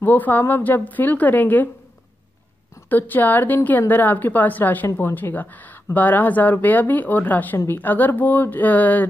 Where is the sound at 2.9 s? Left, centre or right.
Left.